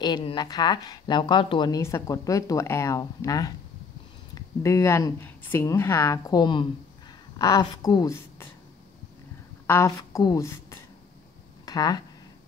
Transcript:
N นะคะ แล้วก็ตัวนี้สะกดด้วยตัว L นะ เดือนสิงหาคม Август Август ค่ะ。